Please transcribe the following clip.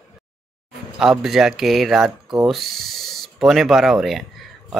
अब जाके रात को 11:45 हो रहे हैं। और।